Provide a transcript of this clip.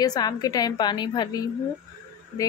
ये शाम के टाइम पानी भर रही हूँ।